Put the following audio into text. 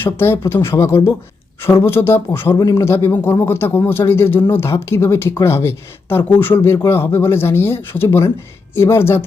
সপ্তাহে প্রথম সভা করব। সর্বোচ্চ ধাপ ও সর্বনিম্ন ধাপ এবং কর্মকর্তা কর্মচারীদের জন্য ধাপ কীভাবে ঠিক করা হবে তার কৌশল বের করা হবে বলে জানিয়ে সচিব বলেন, এবার।